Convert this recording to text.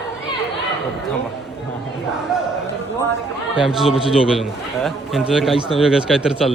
थांबा, हे आमच्यासोबतचे दोघं जण, यांचं काहीच नाही, वेगळंच काहीतरी चाललं.